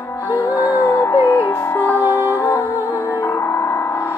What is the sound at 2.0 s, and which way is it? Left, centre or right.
Music, right.